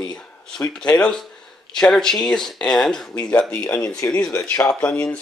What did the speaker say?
The sweet potatoes, cheddar cheese, and we got the onions here. These are the chopped onions.